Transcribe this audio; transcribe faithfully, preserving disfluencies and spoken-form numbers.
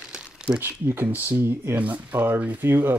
which you can see in our review of.